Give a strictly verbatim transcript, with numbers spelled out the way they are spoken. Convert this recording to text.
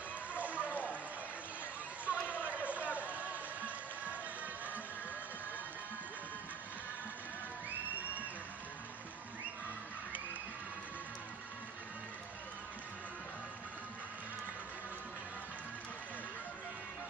Soy el agresor.